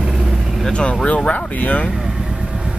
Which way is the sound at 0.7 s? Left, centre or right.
Left.